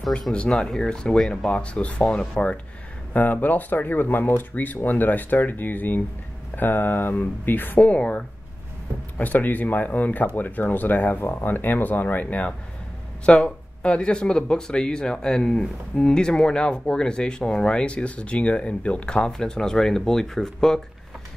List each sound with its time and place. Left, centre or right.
0.5 s speech: centre; by 7.8 s left
7.8 s speech: centre
9.2 s speech: left; by 20.8 s centre